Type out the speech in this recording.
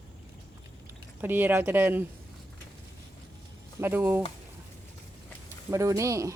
พอดีเราจะเดิน มาดูนี่